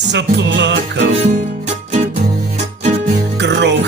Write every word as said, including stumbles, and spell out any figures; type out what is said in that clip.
Заплакав. Кров.